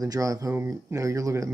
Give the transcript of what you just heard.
Than drive home, you know, you're looking at